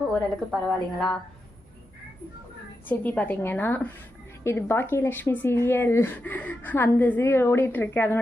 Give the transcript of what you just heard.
ஓரளவுக்கு பரவாயில்லைங்களா? சித்தி பார்த்தீங்கன்னா இது பாக்கியலட்சுமி சீரியல், அந்த சீரியல் ஓடிட்டுருக்கு. அதனோட.